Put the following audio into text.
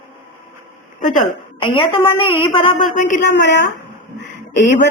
તો ચલો, અહીંયા તો મને એ બરાબર પણ કેટલા મળ્યા? એ.